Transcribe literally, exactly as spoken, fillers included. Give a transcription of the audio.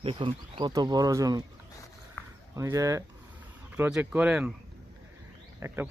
দেখুন কত বড় জমি। উনি যে প্রজেক্ট করেন একটা।